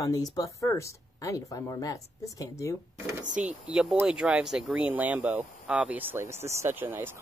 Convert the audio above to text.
On these, but first, I need to find more mats. This can't do. See, your boy drives a green Lambo. Obviously, this is such a nice car.